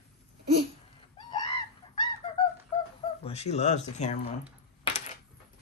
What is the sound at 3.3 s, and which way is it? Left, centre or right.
Speech, centre.